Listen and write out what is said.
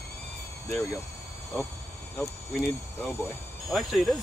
There we go. Oh, nope, we need, oh boy. Oh, actually it is.